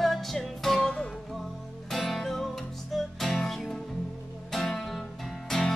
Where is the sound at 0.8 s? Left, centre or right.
Centre.